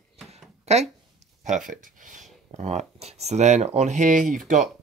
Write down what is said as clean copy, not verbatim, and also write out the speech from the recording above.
Okay, perfect. All right, so then on here you've got